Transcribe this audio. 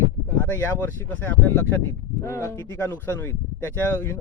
आता या वर्षी कसं आहे, आपल्याला लक्षात येईल का किती का नुकसान होईल त्याच्या.